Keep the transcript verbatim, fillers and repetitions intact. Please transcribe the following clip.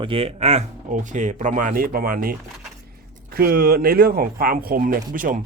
มื่อกี้อ่ะโอเค ประมาณนี้ประมาณนี้ คือในเรื่องของความคมเนี่ยคุณผู้ชม